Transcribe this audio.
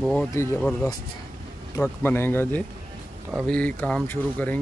बहुत ही ज़बरदस्त ट्रक बनेगा जी। अभी काम शुरू करेंगे।